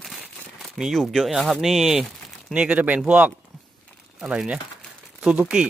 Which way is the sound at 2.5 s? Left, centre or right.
Right.